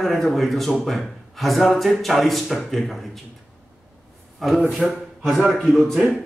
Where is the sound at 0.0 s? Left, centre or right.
Centre.